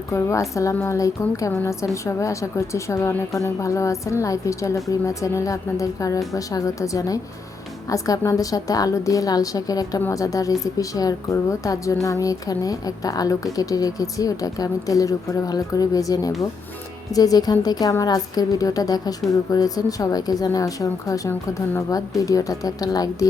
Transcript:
করব। আসসালামু আলাইকুম, কেমন আছেন সবাই? আশা করছি সবাই অনেক অনেক ভালো আছেন। Life style of Rima চ্যানেলে আপনাদেরকে আরও একবার স্বাগত জানাই। আজকে আপনাদের সাথে আলু দিয়ে লাল শাকের একটা মজাদার রেসিপি শেয়ার করব। তার জন্য আমি এখানে একটা আলুকে কেটে রেখেছি, ওটাকে আমি তেলের উপরে ভালো করে ভেজে নেব। যে যেখান থেকে আমার আজকের ভিডিওটা দেখা শুরু করেছেন সবাইকে জানাই অসংখ্য অসংখ্য ধন্যবাদ। ভিডিওটাতে একটা লাইক দিয়ে